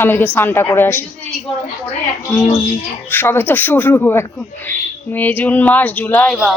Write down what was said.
আমি এদিকে স্নানটা করে আসি। সবে তো শুরু এখন, মে জুন মাস, জুলাই বা।